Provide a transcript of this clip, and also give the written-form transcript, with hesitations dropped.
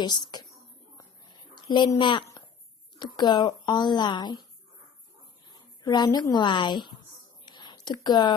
Lên mạng. To go online. Ra nước ngoài. To go.